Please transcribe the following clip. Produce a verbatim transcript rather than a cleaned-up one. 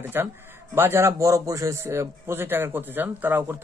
চান বা যারা বড় পরিসরে প্রজেক্ট আকার করতে চান তারাও করতে।